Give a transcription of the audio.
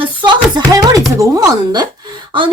수아가 진짜 할 말이 진짜 너무 많은데? 아니.